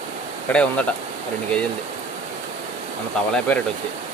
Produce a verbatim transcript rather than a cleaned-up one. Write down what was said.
ఇక్కడే ఉందట రెండు కేజీలది. మన తవలైపోయారట వచ్చి.